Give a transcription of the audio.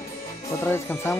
Otra vez descansamos.